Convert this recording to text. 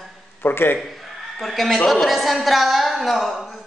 ¿Por qué? Porque meto tres entradas, no.